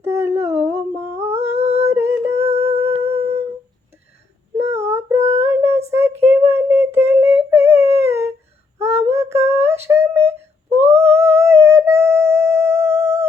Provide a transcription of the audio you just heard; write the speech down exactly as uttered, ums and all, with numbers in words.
మారెనా? నా ప్రాణ సఖివని తెలిపే అవకాశమే పోయెనా?